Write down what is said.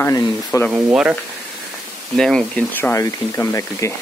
And full of water. Then we can try, we can come back again.